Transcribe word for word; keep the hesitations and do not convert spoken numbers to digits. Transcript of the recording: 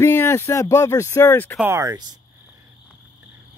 B S F Buffer Service cars.